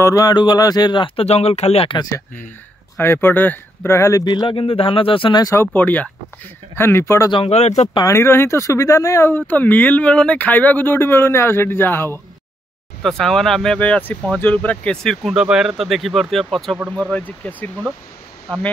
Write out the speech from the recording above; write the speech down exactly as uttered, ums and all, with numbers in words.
ରରୁଆଁ ଆଡ଼କୁ ଗଲା ସେ ରାସ୍ତା ଜଙ୍ଗଲ ଖାଲି ଆକାଶିଆ, ଆଉ ଏପଟେ ପୁରା ଖାଲି ବିଲ, କିନ୍ତୁ ଧାନ ଚାଷ ନାହିଁ, ସବୁ ପଡ଼ିଆ, ହଁ ନିପଟ ଜଙ୍ଗଲ। ଏଠି ତ ପାଣିର ହିଁ ତ ସୁବିଧା ନାହିଁ, ଆଉ ତ ମିଲ୍ ମିଳୁନି, ଖାଇବାକୁ ଯୋଉଠି ମିଳୁନି, ଆଉ ସେଠି ଯାହା ହବ। ତ ସାଙ୍ଗମାନେ, ଆମେ ଏବେ ଆସି ପହଞ୍ଚିଗଲୁ ପୁରା କେଶିର କୁଣ୍ଡ ପାଖରେ। ତ ଦେଖିପାରୁଥିବେ ପଛପଟେ ମୋର ରହିଛି କେଶିର କୁଣ୍ଡ। ଆମେ।